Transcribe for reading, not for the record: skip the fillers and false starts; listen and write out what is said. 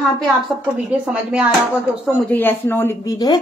यहाँ पे आप सबको वीडियो समझ में आ रहा होगा दोस्तों, मुझे यस नो लिख दीजिए।